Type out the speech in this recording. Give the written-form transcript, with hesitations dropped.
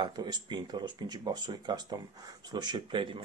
E spinto lo spingibossoli custom sullo Shape Lady.